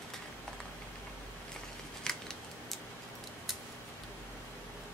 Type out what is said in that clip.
(no speech)